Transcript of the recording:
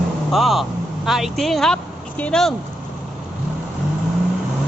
พออีกทีครับ อีกทีหนึ่ง